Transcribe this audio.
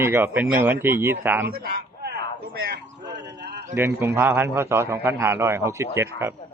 นี่ก็เป็นเมื่อวันที่ 23 เดือนกุมภาพันธ์ พ.ศ. 2567 ครับ